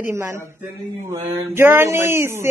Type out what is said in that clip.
Man. I'm telling you, man. Journey is.